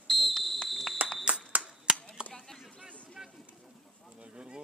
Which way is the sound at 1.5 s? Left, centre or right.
Right.